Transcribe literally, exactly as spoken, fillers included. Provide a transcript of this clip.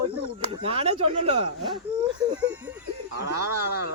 நானே சொன்னல.